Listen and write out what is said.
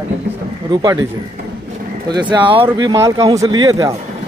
रूपा DJ. तो जैसे और भी माल कहूँ से लिए थे आप?